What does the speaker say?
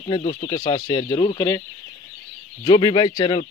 अपने दोस्तों के साथ शेयर जरूर करें। जो भी भाई चैनल।